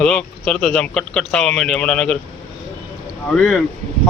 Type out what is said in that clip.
તો તરત જ આમ કટકટ થવા માંડી હમણાં નગર. હવે.